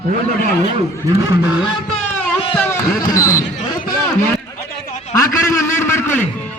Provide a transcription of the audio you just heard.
ಆ ಕಡೆ ಹನ್ನೆರಡು ಮಾಡ್ಕೊಳ್ಳಿ.